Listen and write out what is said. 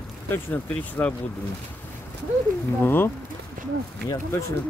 Точно 3 часа буду. Ну. Я точно.